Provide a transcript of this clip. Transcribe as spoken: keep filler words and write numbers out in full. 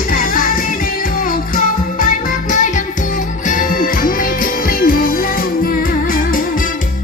แต่ในโลกของไปมากมายดังฝูงผึ้งทำไมถึงไม่มองเล่านา